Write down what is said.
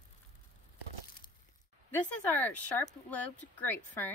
This is our sharp-lobed grape fern.